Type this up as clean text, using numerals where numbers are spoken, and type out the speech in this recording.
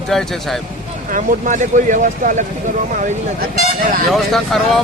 જાય છે સાહેબ. આમોદ માટે કોઈ વ્યવસ્થા અલગથી કરવામાં આવેલી નથી? વ્યવસ્થા કરવા.